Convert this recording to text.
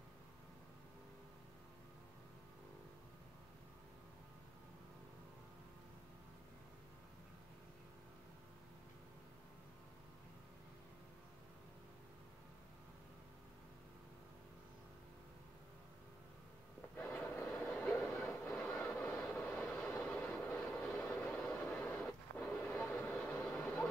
(no speech)